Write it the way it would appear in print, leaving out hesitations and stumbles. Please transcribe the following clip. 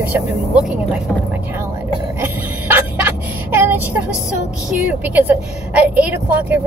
I happened to be looking at my phone and my calendar. And then she thought it was so cute because at 8 o'clock every